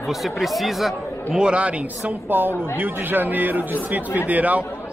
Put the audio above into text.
Você precisa morar em São Paulo, Rio de Janeiro, Distrito Federal.